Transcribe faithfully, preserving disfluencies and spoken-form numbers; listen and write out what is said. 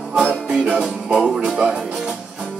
My beat up motorbike.